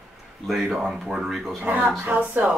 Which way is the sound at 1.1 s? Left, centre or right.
Centre.